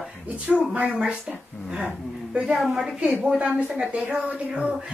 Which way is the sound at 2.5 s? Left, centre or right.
Centre.